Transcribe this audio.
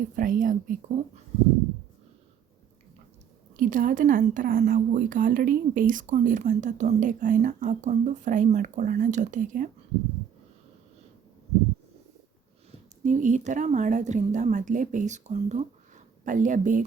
Fry ಆಗಬೇಕು. ಇದಾದ ನಂತರ ನಾವು ಈಗ ಆಲ್ರೆಡಿ ಬೇಯಿಸ್ಕೊಂಡಿರುವಂಥ ತೊಂಡೆಕಾಯಿನ ಹಾಕ್ಕೊಂಡು ಫ್ರೈ ಮಾಡ್ಕೊಳ್ಳೋಣ ಜೊತೆಗೆ. ನೀವು ಈ ಥರ ಮಾಡೋದ್ರಿಂದ ಮೊದಲೇ ಬೇಯಿಸ್ಕೊಂಡು ಪಲ್ಯ ಬೇಗ.